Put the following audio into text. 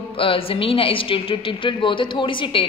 ज़मीन है, is tilted, tilted बोलते थोड़ी सी।